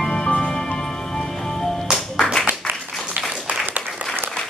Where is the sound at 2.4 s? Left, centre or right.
Right.